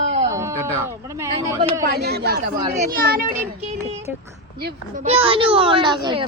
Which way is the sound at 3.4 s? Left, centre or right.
Centre.